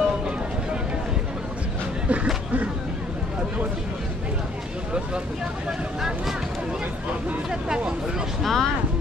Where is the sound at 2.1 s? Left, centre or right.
Right.